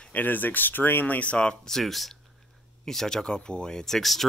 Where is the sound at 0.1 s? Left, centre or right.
Left.